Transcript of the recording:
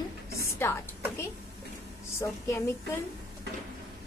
Start. Okay, so chemical